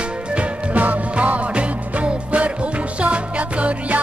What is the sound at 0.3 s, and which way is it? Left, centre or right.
Music, right.